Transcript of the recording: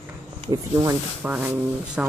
If you want to find some.